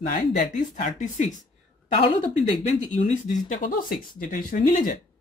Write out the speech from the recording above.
9, that is 36। তাহলেও তো আপনি দেখবেন যে ইউনিট ডিজিটটা কত? 6, যেটা এর সাথে মিলে যায়।